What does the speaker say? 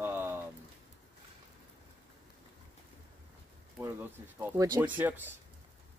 What are those things called? Wood chips. Wood chips.